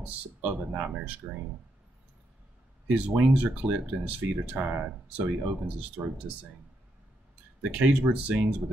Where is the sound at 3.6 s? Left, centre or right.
Right.